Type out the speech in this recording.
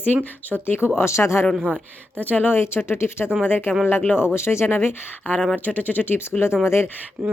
সত্যিই খুব অসাধারণ হয়। তো চলো, এই ছোট্ট টিপসটা তোমাদের কেমন লাগলো অবশ্যই জানাবে। আর আমার ছোটো ছোটো টিপসগুলো তোমাদের।